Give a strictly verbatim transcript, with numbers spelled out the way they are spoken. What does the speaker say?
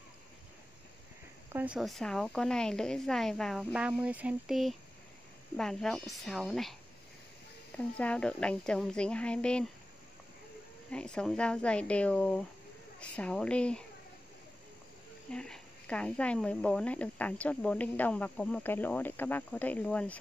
Con số sáu, con này lưỡi dài vào ba mươi xăng ti mét, bản rộng sáu này. Thân dao được đánh trống dính hai bên. Đấy, sống dao dày đều sáu ly. Đấy, cán dài mười bốn này, được tán chốt bốn đinh đồng và có một cái lỗ để các bác có thể luồn.